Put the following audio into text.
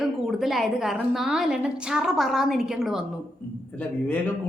കൂടുതലായത് കാരണം നാലെണ്ണം ചറ പറന്ന് എനിക്കങ്ങോട്ട് വന്നു. അല്ല, വിവേകം.